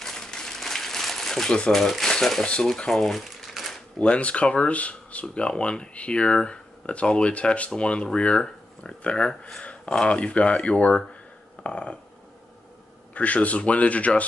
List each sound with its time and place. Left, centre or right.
0.0 s a sound: centre
1.7 s speech: centre
2.8 s crumpling: centre
4.0 s speech: left
13.1 s speech: left